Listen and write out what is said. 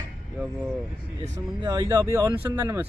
यो अब यस सम्बन्धी अहिले अब यो अनुसन्धानमा।